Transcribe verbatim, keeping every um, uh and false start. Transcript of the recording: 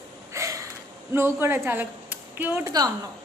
నువ్వు కూడా చాలా క్యూట్గా ఉన్నావు.